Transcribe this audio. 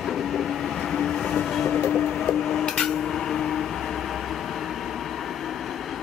(no speech)